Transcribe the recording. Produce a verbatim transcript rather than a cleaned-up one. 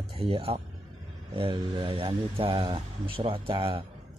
تهيئة يعني تاع مشروع تاع.